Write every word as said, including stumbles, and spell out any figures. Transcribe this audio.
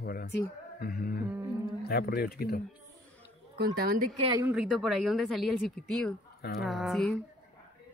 ¿Verdad? Sí. Uh-huh. Allá por Río Chiquito. Contaban de que hay un rito por ahí donde salía el cipitío. Ah. Sí.